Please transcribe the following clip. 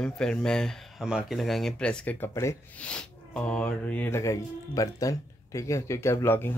फिर हम आके लगाएंगे प्रेस के कपड़े और ये लगाई बर्तन, ठीक है, क्योंकि अब व्लॉगिंग।